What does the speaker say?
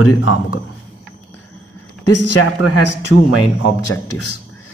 ഒരു ആമുഖം. This chapter has two main objectives.